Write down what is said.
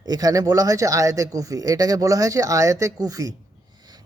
এখানে বলা হয়েছে আয়াতে কুফি, এটাকে বলা হয়েছে আয়াতে কুফি।